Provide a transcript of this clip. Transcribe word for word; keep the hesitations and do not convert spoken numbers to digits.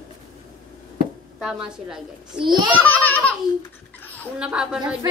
Tama sila, guys. Yay! Kung napapanood.